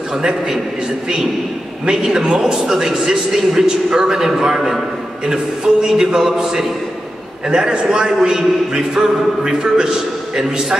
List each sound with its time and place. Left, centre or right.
0.2 s a man's voice: centre
1.9 s a man's voice: centre